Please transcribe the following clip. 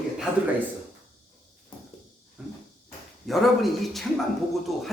다 들어가 있어. 응? 여러분이 이 책만 보고도.